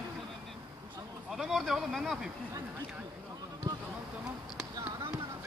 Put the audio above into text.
Adam orada oğlum, ben ne yapayım? Tamam.